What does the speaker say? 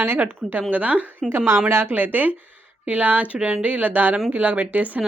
కట్టుకుంటాం కదా. ఇంకా మామిడాకులు అయితే ఇలా చూడండి, ఇలా దారంకి ఇలా పెట్టేస్తాను.